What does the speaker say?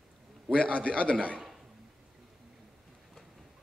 Where are the other 9?